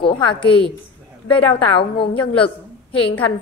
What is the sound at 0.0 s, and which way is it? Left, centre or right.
A woman's voice, left.